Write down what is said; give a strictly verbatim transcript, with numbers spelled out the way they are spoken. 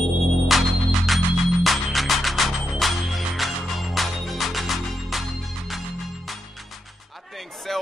I think.